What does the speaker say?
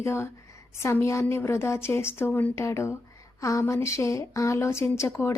సమయాన్ని వృధా చేస్తూ ఉంటాడో ఆ మనిషే ఆలోచించకూడదు.